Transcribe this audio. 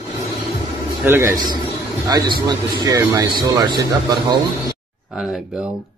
Hello guys, I just want to share my solar setup at home. And I built.